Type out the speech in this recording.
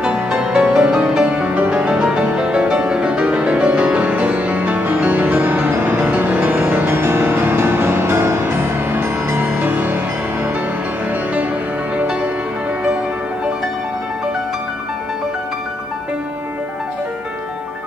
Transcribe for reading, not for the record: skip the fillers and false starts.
(no speech)